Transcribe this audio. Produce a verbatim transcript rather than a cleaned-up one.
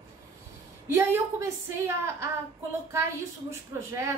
E aí eu comecei a, a colocar isso nos projetos.